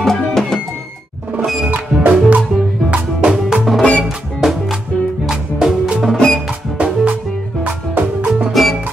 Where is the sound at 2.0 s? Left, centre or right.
Right.